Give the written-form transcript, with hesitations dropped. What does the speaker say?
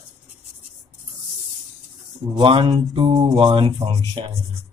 One to one function.